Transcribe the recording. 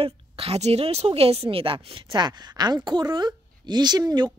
가지를 소개했습니다. 자, 앙코르 26.